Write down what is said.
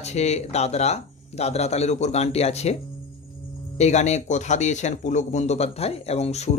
আছে দাদরা, দাদরা তালের উপর গানটি আছে। এই গানে কথা দিয়েছেন পুলক বন্দ্যোপাধ্যায় এবং সুর